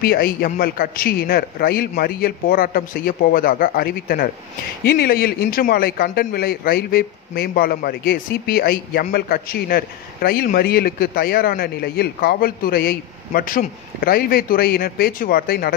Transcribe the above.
CPIML கட்சியினர் ரயில் மறியல் போராட்டம் செய்ய போவதாக அறிவித்தனர். இந்நிலையில் இன்று மாலை கண்டன்விளை ரயில்வே மேம்பாலம் அருகே CPIML கட்சியினர் ரயில் மறியலுக்கு தயாரான நிலையில் காவல்துறையை மற்றும் ரயில்வே துறையினர் பேச்சுவார்த்தை.